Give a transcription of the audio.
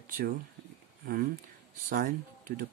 2 sine to the